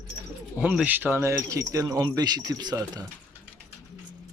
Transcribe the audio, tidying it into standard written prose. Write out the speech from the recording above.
15 tane erkeklerin 15'i tip zaten.